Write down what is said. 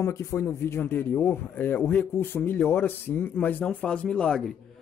Que foi no vídeo anterior, o recurso melhora sim, mas não faz milagre.